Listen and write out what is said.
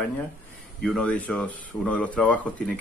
Y uno de ellos, uno de los trabajos tiene